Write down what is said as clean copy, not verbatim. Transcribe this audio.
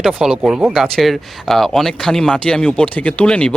এটা ফলো করব। গাছের অনেকখানি মাটি আমি উপর থেকে তুলে নিব।